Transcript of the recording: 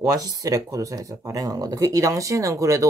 오아시스 레코드사에서 발행한 건데, 이 당시에는 그래도.